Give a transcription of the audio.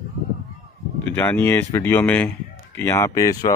तो जानिए इस वीडियो में कि यहाँ पे इस वक्त।